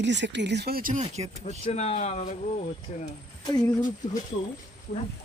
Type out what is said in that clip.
ইলিশ, একটা ইলিশ পাওয়া যাচ্ছে না কি? হচ্ছে না দাদা গো, হচ্ছে না। ইলিশ হতো।